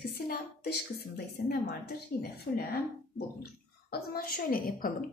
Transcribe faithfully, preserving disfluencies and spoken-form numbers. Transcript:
Ksilem, dış kısımda ise ne vardır? Yine floem bulunur. O zaman şöyle yapalım.